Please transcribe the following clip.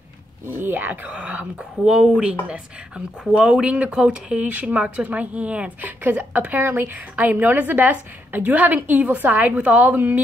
Yeah, I'm quoting this. I'm quoting the quotation marks with my hands because apparently I am known as the best. I do have an evil side with all the